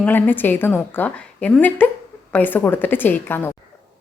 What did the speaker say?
നിങ്ങൾ തന്നെ ചെയ്ത് നോക്കുക, എന്നിട്ട് പൈസ കൊടുത്തിട്ട് ചെയ്യിക്കാൻ നോക്കുക.